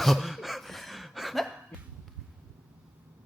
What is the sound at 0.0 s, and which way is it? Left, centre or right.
Cough, centre.